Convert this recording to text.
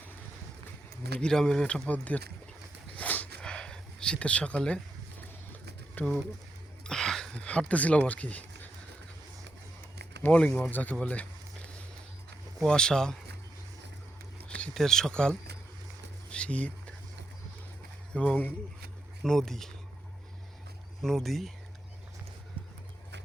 গ্রামের মেঠো পথ দিয়ে শীতের সকালে একটু হাঁটতেছিলাম আর কি, মর্নিং ওয়াক যাকে বলে। কুয়াশা, শীতের সকাল, শীত এবং নদী নদী।